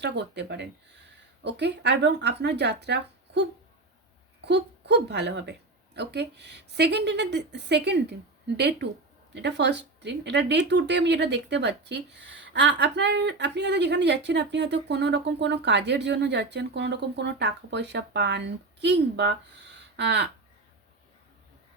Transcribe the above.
করতে পারেন। ওকে, এবং আপনার যাত্রা খুব খুব খুব ভালো হবে। ওকে, সেকেন্ড দিন, ডে 2, এটা ফার্স্ট দিন, এটা ডে 2-তে আমি যেটা দেখতে পাচ্ছি, আপনি হয়তো যেখানে যাচ্ছেন, আপনি হয়তো কোনো রকম কোনো কাজের জন্য যাচ্ছেন, কোনো রকম কোনো টাকা পয়সা পান কিংবা।